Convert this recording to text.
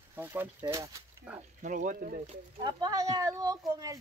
Con cual sea. No lo boten, ve. Ah, pues haga dúo con el.